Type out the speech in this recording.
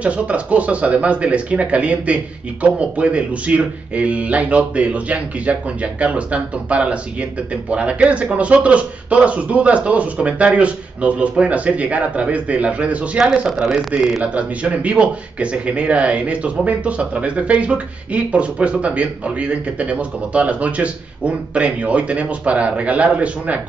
Otras cosas, además de la esquina caliente y cómo puede lucir el line-up de los Yankees ya con Giancarlo Stanton para la siguiente temporada. Quédense con nosotros, todas sus dudas, todos sus comentarios nos los pueden hacer llegar a través de las redes sociales, a través de la transmisión en vivo que se genera en estos momentos, a través de Facebook y por supuesto también no olviden que tenemos como todas las noches un premio. Hoy tenemos para regalarles una